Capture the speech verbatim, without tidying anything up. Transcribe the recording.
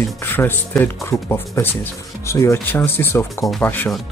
Interested group of persons. So your chances of conversion.